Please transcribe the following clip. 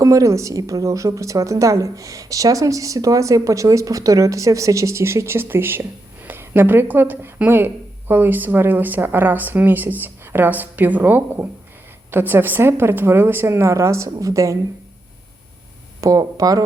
Мирилися і продовжували працювати далі. З часом ці ситуації почались повторюватися все частіше і частіше. Наприклад, ми колись сварилися раз в місяць, раз в півроку, то це все перетворилося на раз в день по пару.